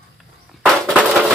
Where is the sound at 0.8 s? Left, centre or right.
Centre.